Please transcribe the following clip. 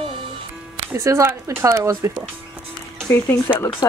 This is like the colour it was before. Who thinks it looks like?